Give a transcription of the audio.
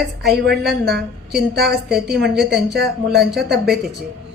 आईवडिलांना चिंता असते ती म्हणजे त्यांच्या मुलांच्या तब्येतीची.